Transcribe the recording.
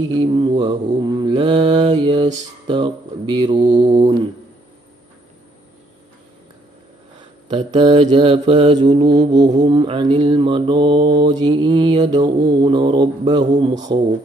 وهم لا يستكبرون. تتجافى جنوبهم عن المضاجع يدعون ربهم خوفا.